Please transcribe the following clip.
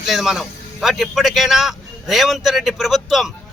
లేదు మనం. కాబట్టి ఇప్పటికైనా రేవంత్ రెడ్డి ప్రభుత్వం